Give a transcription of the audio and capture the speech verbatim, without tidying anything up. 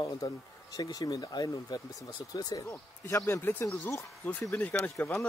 Und dann schenke ich ihm ihn ein und werde ein bisschen was dazu erzählen. So, ich habe mir ein Plätzchen gesucht, so viel bin ich gar nicht gewandert.